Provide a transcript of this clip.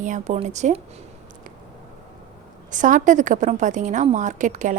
போணுச்சு. சாப்பிட்டதுக்கப்புறம் பார்த்தீங்கன்னா மார்க்கெட்.